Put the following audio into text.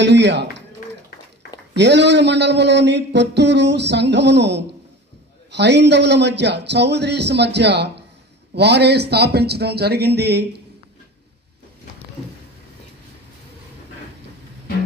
హల్లెలూయా. ఏలూరు మండలంలోని కొత్తూరు సంఘమును హైందవుల మధ్య, చౌదరీస్ మధ్య వారే స్థాపించడం జరిగింది.